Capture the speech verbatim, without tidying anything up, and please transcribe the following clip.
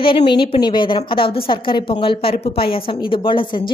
ஏதேனும் இனிப்பு நிவேதனம், அதாவது சர்க்கரை பொங்கல், பருப்பு பாயாசம் இது போல் செஞ்சு.